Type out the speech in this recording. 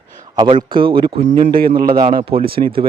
അവൾക്ക് ഒരു കുഞ്ഞുണ്ട് എന്നുള്ളതാണ് പോലീസിന് ഇതുവരെ.